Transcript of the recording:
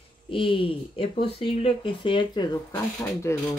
Y es posible que sea entre dos casas, entre dos.